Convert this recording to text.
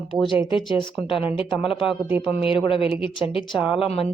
పూజ అయితే చేసుకుంటానండి. తమలపాకు దీపం మీరు కూడా వెలిగించండి, చాలా మంచి.